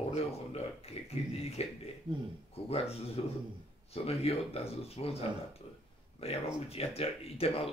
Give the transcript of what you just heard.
俺を今度は刑事事件で告発する、その費用を出すスポンサーだと、山口やっていてまう。